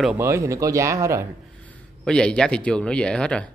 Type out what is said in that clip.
Đồ mới thì nó có giá hết rồi, có vậy giá thị trường nó dễ hết rồi.